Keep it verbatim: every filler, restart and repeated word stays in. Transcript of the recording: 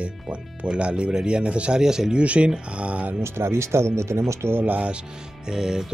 Bueno, pues las librerías necesarias, el using a nuestra vista donde tenemos todas las, eh,